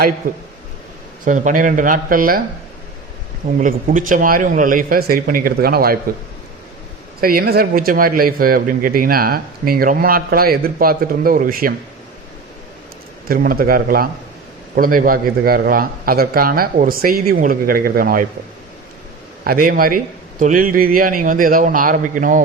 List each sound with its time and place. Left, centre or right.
1.2 s speech: right
3.6 s speech: right
7.2 s speech: right
13.2 s speech: right
19.5 s speech: right